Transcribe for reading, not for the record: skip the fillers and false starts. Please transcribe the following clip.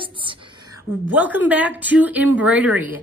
Welcome back to embroidery.